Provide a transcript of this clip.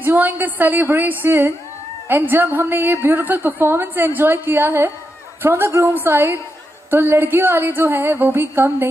Enjoying this celebration, and जब हमने ये beautiful performance enjoy किया है from the groom side, तो लड़की वाली जो है वो भी कम नहीं।